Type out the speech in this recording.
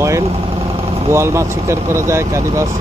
Point. বোয়াল মাছ শিকার করা যায়, কানিবাস।